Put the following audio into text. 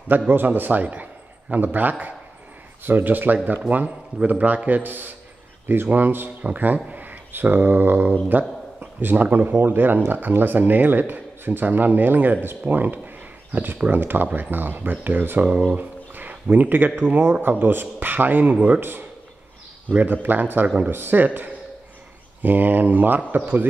That goes on the side, on the back. So just like that one with the brackets, these ones, okay. So that is not going to hold there unless I nail it. Since I'm not nailing it at this point, I just put it on the top right now. But so we need to get two more of those pine woods where the plants are going to sit and mark the position.